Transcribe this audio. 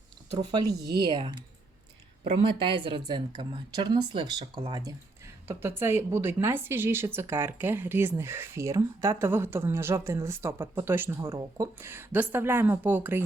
Труфальє, Прометей з родзинками, чорнослив в шоколаді. Тобто це будуть найсвіжіші цукерки різних фірм. Дата виготовлення жовтень-листопад поточного року. Доставляємо по Україні.